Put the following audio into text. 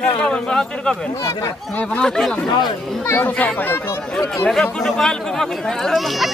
ᱦᱮᱸ, ᱵᱟᱱᱟᱨ ᱛᱤ ᱞᱟᱝ᱾